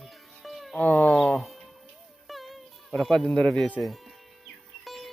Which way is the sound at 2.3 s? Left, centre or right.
Centre.